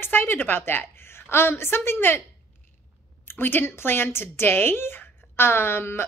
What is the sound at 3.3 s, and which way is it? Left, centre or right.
A woman's voice, left.